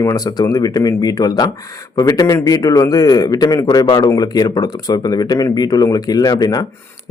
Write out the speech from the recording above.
சத்து வந்து vitamin B12 தான். இப்போ விட்டமின் B12 வந்து விட்டமின் குறைபாடு உங்களுக்கு ஏற்படுத்தும். ஸோ இப்போ இந்த விட்டமின் B12 உங்களுக்கு இல்லை அப்படின்னா